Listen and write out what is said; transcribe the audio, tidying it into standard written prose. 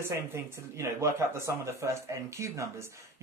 The same thing to, work out the sum of the first n cubed numbers.